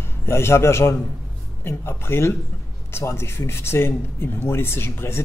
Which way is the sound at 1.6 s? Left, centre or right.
Left.